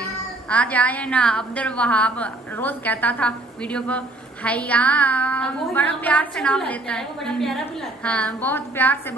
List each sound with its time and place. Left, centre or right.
0.0 s a woman's voice: centre